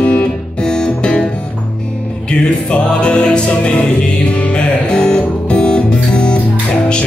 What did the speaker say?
Gud Fader som i himmelen. Kanske.